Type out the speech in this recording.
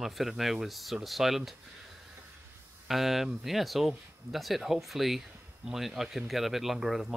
I fitted now is sort of silent. Yeah, so that's it. Hopefully I can get a bit longer out of